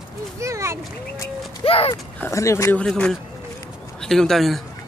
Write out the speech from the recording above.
خليكم خليكم خليكم هنا، خليكم تعالوا هنا.